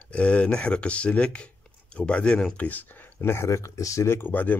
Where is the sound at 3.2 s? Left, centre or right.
Left.